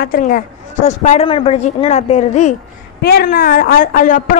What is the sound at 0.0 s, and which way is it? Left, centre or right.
A woman's voice, left.